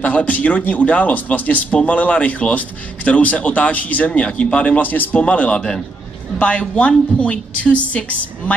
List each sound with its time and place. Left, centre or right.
0.0 s speech: left